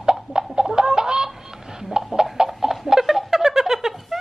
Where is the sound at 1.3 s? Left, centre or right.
Centre.